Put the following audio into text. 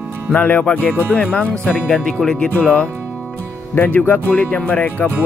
Nah, leopard gecko tuh memang sering ganti kulit gitu loh. Dan juga kulit yang mereka buat.